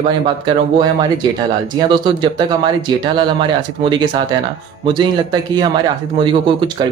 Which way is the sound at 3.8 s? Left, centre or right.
Centre.